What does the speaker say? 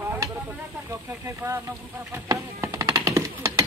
Oke, oke, Pak, mau.